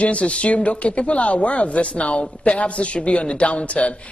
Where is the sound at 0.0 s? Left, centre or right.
Left.